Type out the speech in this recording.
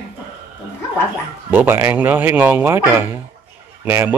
Bữa bà ăn đó thấy ngon quá trời. Nè.